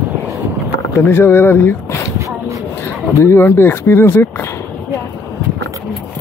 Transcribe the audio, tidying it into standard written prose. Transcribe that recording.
Tanisha, where are you? Do you want to experience it? Yeah.